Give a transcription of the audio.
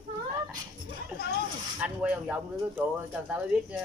Anh quay vòng vòng cái chỗ cho người ta mới biết.